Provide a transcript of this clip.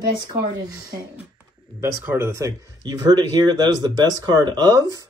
Best card of the thing. Best card of the thing. You've heard it here. That is the best card of...